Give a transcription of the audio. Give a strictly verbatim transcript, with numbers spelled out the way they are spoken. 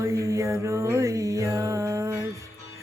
Yar oy yar.